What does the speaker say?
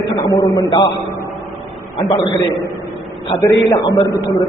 அமருமெண்டா அன்பானவர்களே, கதிரையில அமர்ந்து தொழுற.